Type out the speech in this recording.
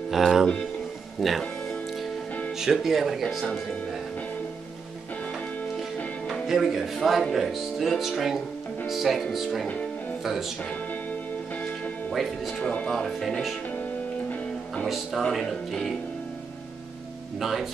Now, should be able to get something there. Here we go, 5 notes, third string, second string, first string. Wait for this 12 bar to finish, and we're starting at the ninth.